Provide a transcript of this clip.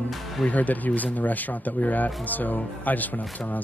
We heard that he was in the restaurant that we were at, and so I just went up to him. I was